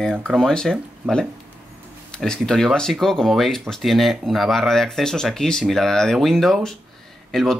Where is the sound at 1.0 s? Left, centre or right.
Right.